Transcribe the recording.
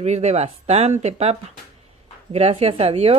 De bastante papa. Gracias a Dios.